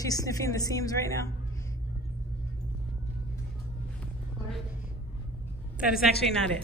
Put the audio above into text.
She's sniffing the seams right now. That is actually not it.